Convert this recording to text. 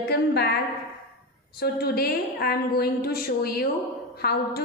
Welcome back. So today I am going to show you how to